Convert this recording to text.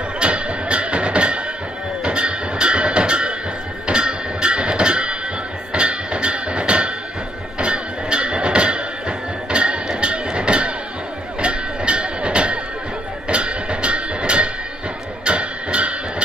(no speech)